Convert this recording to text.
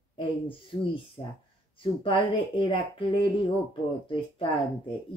en Suiza. Su padre era clérigo protestante y